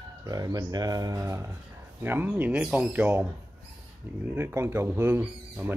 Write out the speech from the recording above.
Rồi mình ngắm những cái con chồn, những cái con chồn hương mà mình.